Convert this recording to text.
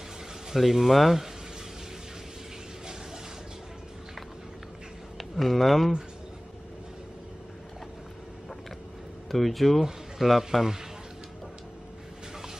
5, 6, 7, 8.